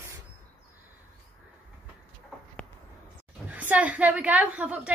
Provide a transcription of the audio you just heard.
So there we go, I've updated.